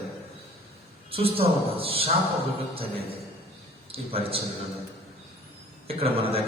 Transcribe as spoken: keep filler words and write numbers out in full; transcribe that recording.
చూస్తూ ఉన్నాం శాప విముక్తి అనేది ఈ పరిచర్యలో. ఇక్కడ మన దగ్గర.